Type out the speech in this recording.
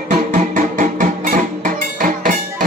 (no speech)